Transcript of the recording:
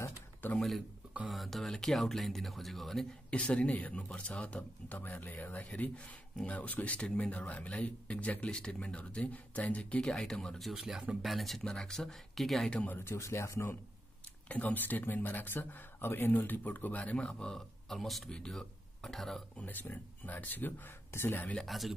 तर मैले तपाईँलाई के आउटलाइन दिन खोजेको हो भने यसरी नै हेर्नुपर्छ। तपाईँहरूले हेर्दाखेरि उसको स्टेटमेन्टहरू हामीलाई एक्ज्याक्टली स्टेटमेन्टहरू चाहिँ चाहिन्छ। के के आइटमहरू चाहिँ उसले आफ्नो ब्यालेन्स सिटमा राख्छ, के के आइटमहरू चाहिँ उसले आफ्नो इन्कम स्टेटमेन्टमा राख्छ। अब एनुअल रिपोर्टको बारेमा अब almost video 18-19 minute हुन आँटिसक्यो, त्यसैले हामीले आजको।